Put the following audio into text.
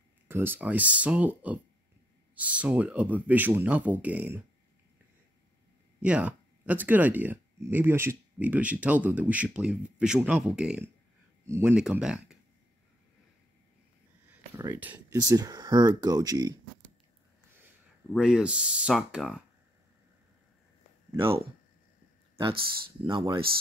'Cause I saw a sort of a visual novel game. Yeah, that's a good idea. Maybe I should tell them that we should play a visual novel game when they come back. Alright, is it her Goji? Reyasaka. No, that's not what I saw.